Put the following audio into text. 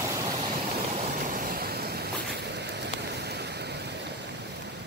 (no speech)